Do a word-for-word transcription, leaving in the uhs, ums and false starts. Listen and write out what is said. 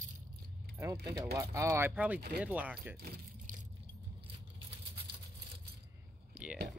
I don't think I locked. Oh, I probably did lock it. Yeah.